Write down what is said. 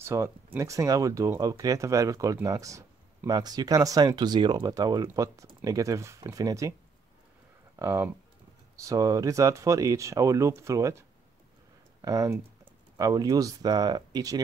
So next thing I will do, I will create a variable called max. You can assign it to 0, but I will put negative infinity. So result for each, I will loop through it, and I will use the each.